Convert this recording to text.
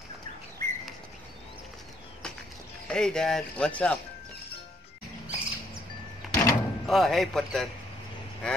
Hey Dad, what's up? Oh, hey Putter.